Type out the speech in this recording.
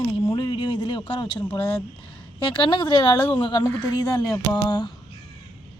இன்றைக்கி முழு வீடியோ இதுலேயே உட்கார வச்சிரும் போல. என் கண்ணுக்கு தெரியாத அழகு உங்கள் கண்ணுக்கு தெரியுதா இல்லையாப்பா?